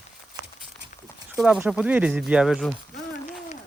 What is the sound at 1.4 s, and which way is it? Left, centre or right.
Speech, centre.